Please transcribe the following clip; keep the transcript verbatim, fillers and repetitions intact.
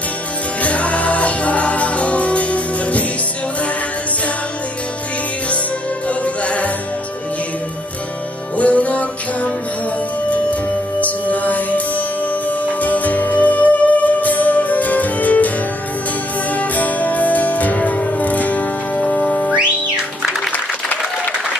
No, a piece of land is only a piece of land. You will not come home tonight.